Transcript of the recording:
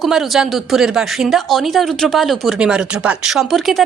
কুমার উজান দুধপুরের বাসিন্দা অনিতা রুদ্রপাল ও পূর্ণিমা রুদ্রপাল সম্পর্কে তারা।